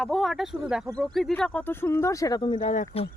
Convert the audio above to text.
আবহাওয়াটা শুধু দেখো, প্রকৃতিটা কত সুন্দর সেটা তুমি দেখো।